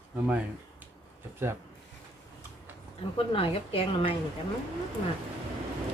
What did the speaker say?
หน่อไม้แซ่บ อันคนหน่อยกับแกงหน่อไม้นี่ก็มากมาก